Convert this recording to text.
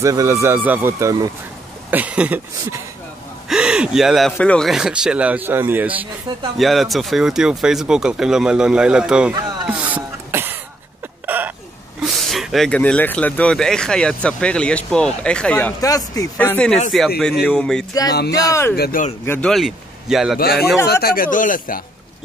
הזבל הזה עזב אותנו. יאללה, אפילו ריח של העשן יש. יאללה, צופי יוטיוב, פייסבוק, הולכים למלון, לילה טוב. רגע, נלך לדוד. איך היה? תספר לי, יש פה, איך היה? פנטסטי, פנטסטי. איזה נסיעה בינלאומית. גדול. ממש גדול, גדול לי. יאללה, תענו. יצאת גדול אתה.